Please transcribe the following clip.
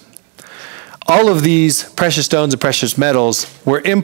All of these precious stones and precious metals were